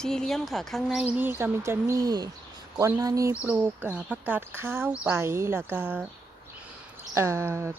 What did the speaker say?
สี่เหลี่ยมค่ะ ข้างในนี่ก็มันจะมีก่อนหน้านี้ปลูกผักกาดขาวไปแล้วก็